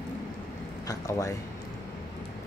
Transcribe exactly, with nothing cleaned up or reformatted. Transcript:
พักเอาไว้